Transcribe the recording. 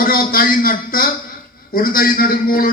ഓരോ തൈ നട്ട് ഒരു തൈ നടുമ്പോൾ.